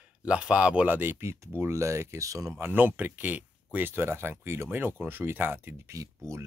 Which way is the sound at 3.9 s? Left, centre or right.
Right.